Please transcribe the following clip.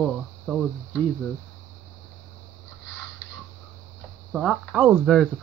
So was Jesus. So I was very surprised.